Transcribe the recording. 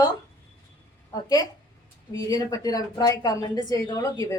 Okay, വീഡിയോനെ പറ്റിയൊരു അഭിപ്രായം comment ചെയ്തോളൂ. ഗിവ്.